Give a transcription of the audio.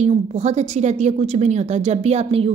हूँ, बहुत अच्छी रहती है, कुछ भी नहीं होता। जब भी आपने यूज़।